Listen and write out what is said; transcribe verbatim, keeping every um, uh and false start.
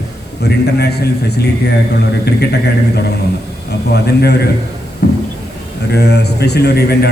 ഒരു international facility ആയിട്ടുള്ള ഒരു ക്രിക്കറ്റ് അക്കാഡമി തുടങ്ങണമെന്ന്. അപ്പോൾ അതിന്റെ ഒരു ഒരു സ്പെഷ്യൽ ഒരു ഇവന്റാണ്.